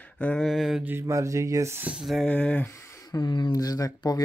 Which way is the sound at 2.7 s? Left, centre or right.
Left.